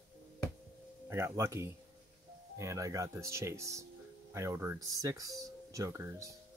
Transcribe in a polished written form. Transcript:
I got lucky and I got this chase. I ordered 6 Jokers.